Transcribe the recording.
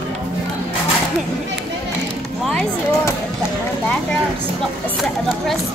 Why is your background the press?